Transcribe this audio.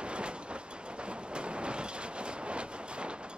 (no speech)